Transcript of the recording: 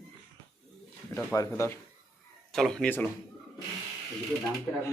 এটার পায়ের ফেদার। চলো নিয়ে চলো।